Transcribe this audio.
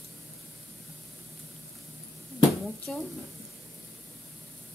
No mucho.